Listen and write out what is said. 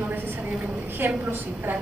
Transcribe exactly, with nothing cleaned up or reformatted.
No necesariamente ejemplos y prácticas.